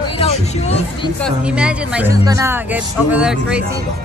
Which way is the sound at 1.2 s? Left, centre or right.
Centre.